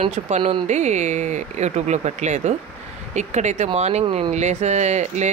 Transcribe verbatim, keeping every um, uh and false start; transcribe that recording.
కొంచెం పని ఉంది, యూట్యూబ్లో పెట్టలేదు. ఇక్కడైతే మార్నింగ్ నేను లేసే లే.